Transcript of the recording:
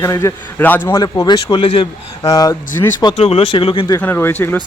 এখানে যে রাজমহলে প্রবেশ করলে যে জিনিসপত্রগুলো সেগুলো কিন্তু এখানে রয়েছে, এগুলো।